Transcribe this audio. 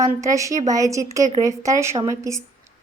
সন্ত্রাসী বায়েজিদকে গ্রেফতারের সময়।